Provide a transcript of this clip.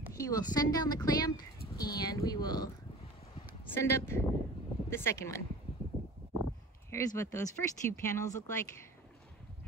He will send down the clamp and we will send up the second one. Here's what those first two panels look like.